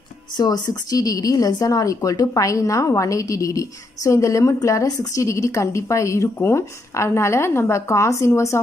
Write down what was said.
So 60 degree less than or equal to பைனா 180 degree. So இந்த லிமிட்குள்ளார 60 degree கண்டிப்பாக இருக்கும். அதனால் நம்ம cos inverse.